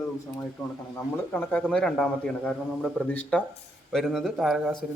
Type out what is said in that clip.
ദിവസമായിട്ടുമാണ് നമ്മൾ കണക്കാക്കുന്നത് രണ്ടാമത്തെയാണ്. കാരണം നമ്മുടെ പ്രതിഷ്ഠ വരുന്നത് താരകാസുരൻ.